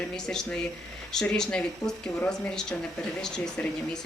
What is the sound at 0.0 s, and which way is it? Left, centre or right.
Speech, centre.